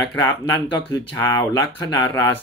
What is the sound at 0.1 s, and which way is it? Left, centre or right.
Speech, centre.